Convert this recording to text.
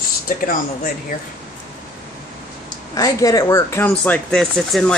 Stick it on the lid here. I get it where it comes like this. It's in